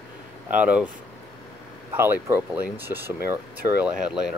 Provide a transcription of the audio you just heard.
out of polypropylene, just some material I had laying